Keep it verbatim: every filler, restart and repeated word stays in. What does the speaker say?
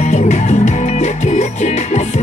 Lucky, lucky.